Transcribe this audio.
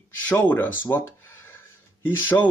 showed us, what he showed.